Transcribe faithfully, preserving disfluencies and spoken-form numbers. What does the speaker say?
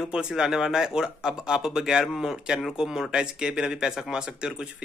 Policy लाने वाला है और अब आप बगैर चैनल को मोनेटाइज किए बिना भी पैसा कमा सकते हो और कुछ।